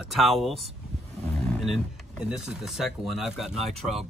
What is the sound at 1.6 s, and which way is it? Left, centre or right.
Speech, centre.